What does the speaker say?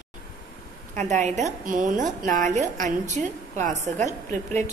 അതായത് 3, 4, 5 ക്ലാസ്സുകൾ പ്രിപ്പറേറ്ററി.